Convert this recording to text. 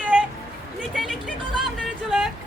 Nitelikli dolandırıcılık.